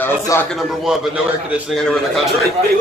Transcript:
Osaka number one, but no air conditioning anywhere in the country.